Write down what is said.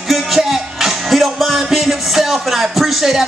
Good cat. He don't mind being himself, and I appreciate that.